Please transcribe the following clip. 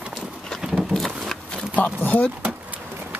Pop the hood.